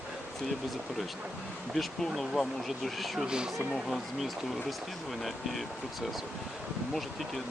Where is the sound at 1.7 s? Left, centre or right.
Centre.